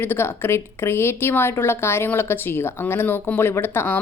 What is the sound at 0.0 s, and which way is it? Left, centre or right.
A woman's voice, left.